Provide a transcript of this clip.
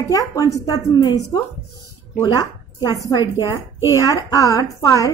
क्या पंचतत्व में इसको बोला, क्लासिफाइड किया, air, earth, fire,